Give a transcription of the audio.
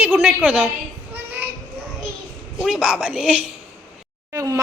Good night করে দাও। ওরে বাবালে।